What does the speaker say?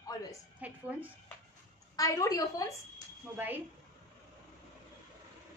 Always. Headphones. I wrote earphones. Mobile.